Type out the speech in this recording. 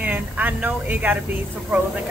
And I know it got to be some pros and